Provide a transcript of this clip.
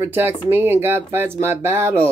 Protects me and God fights my battle.